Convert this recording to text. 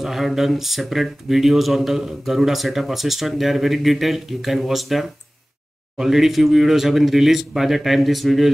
I have done separate videos on the Garuda Setup Assistant. They are very detailed. You can watch them. Already few videos have been released. By the time this video is